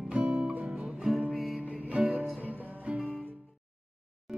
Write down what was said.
Poder vivir sin.